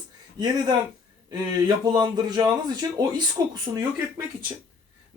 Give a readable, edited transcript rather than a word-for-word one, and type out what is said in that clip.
Yeniden yapılandıracağınız için o is kokusunu yok etmek için.